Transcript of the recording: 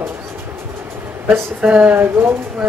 خلاص. بس فجم.